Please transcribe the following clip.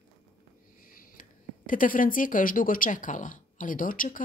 Teta Francika još dugo čekala, ali dočekala.